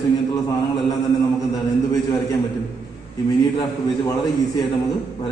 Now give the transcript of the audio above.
ഇങ്ങനത്തുള്ള സാധനങ്ങളെല്ലാം തന്നെ നമുക്ക് എന്താണ്, എന്തുപയോഗിച്ച് വരയ്ക്കാൻ പറ്റും? ഈ മിനി ഡ്രാഫ്റ്റ് ഉപയോഗിച്ച് വളരെ ഈസി ആയിട്ട് നമുക്ക്.